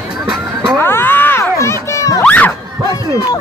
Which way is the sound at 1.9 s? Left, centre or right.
Left.